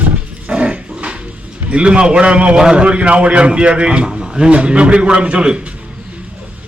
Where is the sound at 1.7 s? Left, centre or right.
Right.